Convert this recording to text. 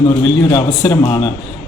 ഒരു വലിയൊരു അവസരമാണ്.